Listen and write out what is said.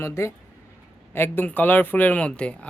মধ্যে, একদম কালারফুলের মধ্যে।